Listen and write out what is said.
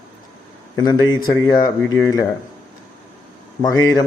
ഇന്നെന്റെ ഈ ചെറിയ വീഡിയോയിൽ മകയിരം.